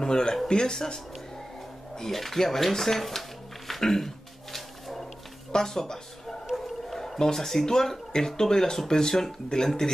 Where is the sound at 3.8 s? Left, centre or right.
Centre.